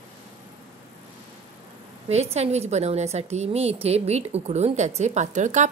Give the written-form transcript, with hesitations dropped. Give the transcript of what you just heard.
Veg sandwich बनवण्यासाठी मी इथे bit उकडून त्याचे पातळ काप.